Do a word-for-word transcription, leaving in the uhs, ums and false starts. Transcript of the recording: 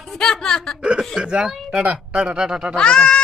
ଯା, tata tata tata tata.